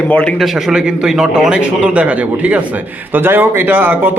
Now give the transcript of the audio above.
মল্টিংটা শেষ হলে কিন্তু এই নটটা অনেক সুন্দর দেখা যাবে, ঠিক আছে? তো যাই হোক, এটা কত?